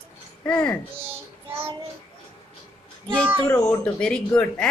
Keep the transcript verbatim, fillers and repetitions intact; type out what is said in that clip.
ஆ. ஈயை தூர ஓட்டும். Very good.